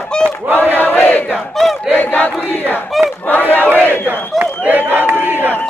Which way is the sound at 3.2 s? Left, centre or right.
Left.